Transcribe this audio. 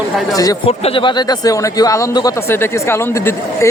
যে ফোটকা যে বাজাইতেছে, অনেকে আনন্দ করতেছে, এটা কি আজকে আনন্দ? এই।